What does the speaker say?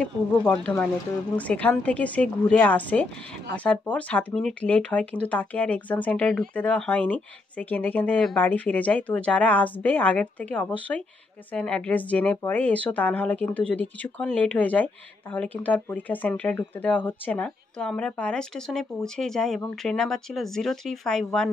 পূর্ব বর্ধমানে। তো এবং সেখান থেকে সে ঘুরে আসে, আসার পর 7 মিনিট লেট হয়, কিন্তু তাকে আর এক্সাম সেন্টারে ঢুকতে দেওয়া হয়নি। সে কেঁদে কেঁদে বাড়ি ফিরে যায়। তো যারা আসবে আগের থেকে অবশ্যই লোকেশান অ্যাড্রেস জেনে পরে এসো, তা নাহলে কিন্তু যদি কিছুক্ষণ লেট হয়ে যায় তাহলে কিন্তু আর পরীক্ষা সেন্টারে ঢুকতে দেওয়া হচ্ছে না। তো আমরা পাড়া স্টেশনে পৌঁছেই যাই এবং ট্রেন নাম্বার ছিল 0351।